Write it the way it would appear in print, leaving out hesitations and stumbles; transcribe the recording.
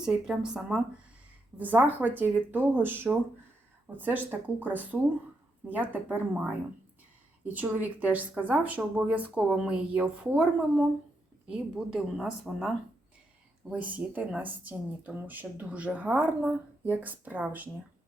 І прям сама в захваті від того, що оце ж таку красу я тепер маю. І чоловік теж сказав, що обов'язково ми її оформимо, і буде у нас вона висіти на стіні, тому що дуже гарна, як справжня.